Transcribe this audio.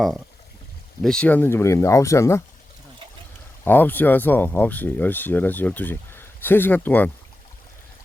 몇 시 왔는지 모르겠네. 9시 왔나? 9시 와서 9시, 10시, 11시, 12시 3시간 동안.